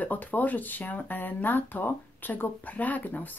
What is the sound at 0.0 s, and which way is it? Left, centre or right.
Speech, left.